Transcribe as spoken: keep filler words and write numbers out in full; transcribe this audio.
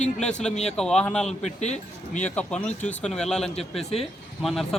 ప్లేస్లో మీ యొక్క వాహనాలను పెట్టి మీ యొక్క పనులు చూసుకొని వెళ్ళాలని చెప్పేసి మా నర్స.